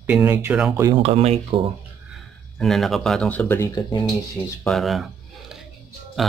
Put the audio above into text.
Pinicturean ko yung kamay ko na nakapatong sa balikat ni Mrs. para